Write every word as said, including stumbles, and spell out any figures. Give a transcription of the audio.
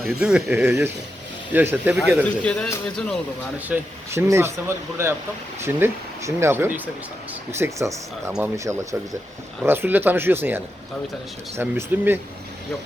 Değil mi? Yaşa. Yaşa. Tebrik Yani ederim seni. Türkiye'de mezun oldum yani şey. Şimdi ne iş? Lisansımı burada yaptım. Şimdi? Şimdi ne yapıyorsun? Şimdi yüksek lisans. Yüksek lisans. Tamam inşallah, çok güzel. Resul'le tanışıyorsun yani. Tabii tanışıyorsun. Sen Müslüm mi? Yok.